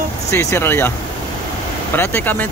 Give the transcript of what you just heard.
Sí, cierra ya. Prácticamente.